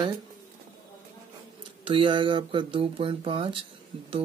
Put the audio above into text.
तो ये आएगा आपका 2.5 2।